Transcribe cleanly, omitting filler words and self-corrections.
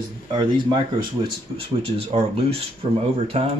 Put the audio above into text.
Are these micro switches are loose from over time.